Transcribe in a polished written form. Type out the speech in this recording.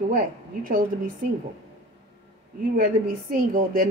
Away. You chose to be single. You rather be single than